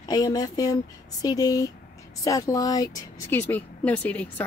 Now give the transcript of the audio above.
AM, FM, CD, satellite, excuse me, no CD, sorry.